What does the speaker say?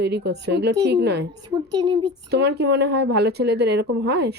তৈরি করছো, এগুলো ঠিক নয়। তোমার কি মনে হয় ভালো ছেলেদের এরকম হয়?